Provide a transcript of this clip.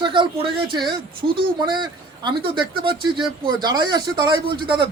বর্ষাকাল পড়ে গেছে, শুধু মানে আমি তো দেখতে পাচ্ছি যে যারাই আসছে তারাই বলছে দাদা।